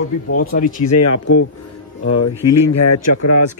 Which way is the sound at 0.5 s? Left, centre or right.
Left.